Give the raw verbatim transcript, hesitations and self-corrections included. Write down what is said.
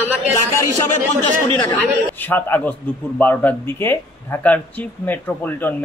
টাকার হিসাবে পঞ্চাশ কোটি টাকা। সাত আগস্ট দুপুর বারোটার দিকে ঢাকার চিফ মেট্রোপলিটন।